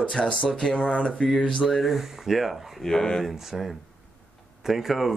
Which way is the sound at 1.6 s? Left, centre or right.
Centre.